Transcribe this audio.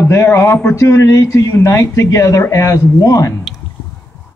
Their opportunity to unite together as one.